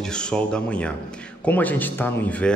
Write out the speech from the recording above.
De sol da manhã. Como a gente está no inverno,